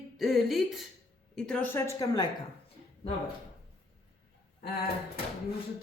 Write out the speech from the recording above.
Litr i troszeczkę mleka. Dobra. Muszę.